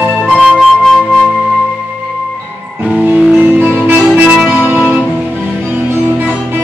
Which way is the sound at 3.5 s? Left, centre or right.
Right.